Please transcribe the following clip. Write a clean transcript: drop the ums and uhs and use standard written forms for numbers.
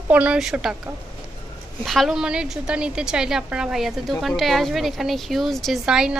1500 টাকা। ভালো মানের জুতা নিতে চাইলে আপনারা ভাইয়াদের দোকানটায় আসবেন, এখানে হিউজ ডিজাইন।